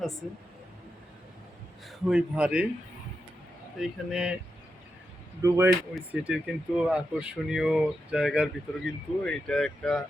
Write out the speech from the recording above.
আছে ওই ভারে। এইখানে দুবাই ওই সিটির কিন্তু আকর্ষণীয় জায়গার ভিতরে কিন্তু এটা একটা।